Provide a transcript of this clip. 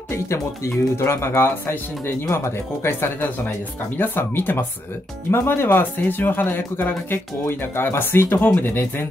っていてもっていうドラマが最新で2話まで公開されたじゃないですか。皆さん見てます？今までは清純派な役柄が結構多い中、スイートホームでね、全